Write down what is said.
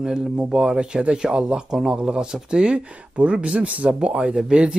Mübarəkədə ki, Allah qonaqlıq açıbdır, buyurur, bizim sizə bu ayda verdiyimiz.